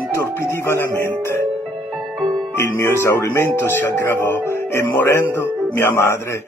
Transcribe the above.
Intorpidiva la mente. Il mio esaurimento si aggravò e morendo mia madre